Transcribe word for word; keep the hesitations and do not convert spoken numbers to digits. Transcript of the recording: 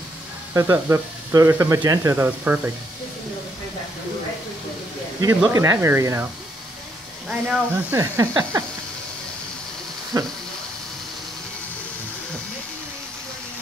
But the, the, the, with the magenta though, it's perfect. You can look in that mirror, you know. I know.